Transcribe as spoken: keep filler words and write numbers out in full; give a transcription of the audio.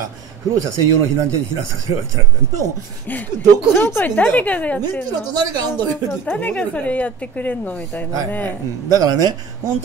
不老者専用の避難所に避難させればいいじゃないか。でもどこにどこに誰がやってんの？おめんちの隣があんのよ。そうそう、誰がそれやってくれんのみたいなね。はいはい、うん、だからね、本当。